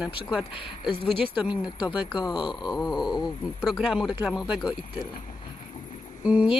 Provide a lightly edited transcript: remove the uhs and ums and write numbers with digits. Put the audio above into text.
Na przykład z 20-minutowego programu reklamowego i tyle. Nie.